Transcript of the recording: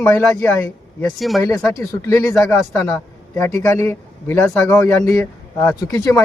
महिला जी आहे, SC महिलेसाठी सुटलेली जागा असताना त्या ठिकाणी विलास आघाव यांनी चुकीची माहिती.